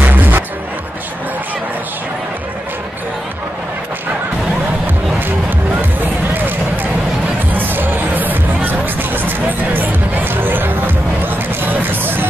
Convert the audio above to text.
Too much imagination. Okay.